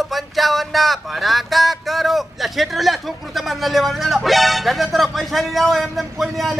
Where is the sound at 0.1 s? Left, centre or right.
Centre.